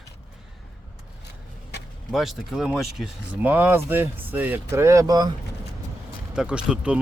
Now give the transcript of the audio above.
Бачите, килимочки з Мазди, все як треба. Також тут.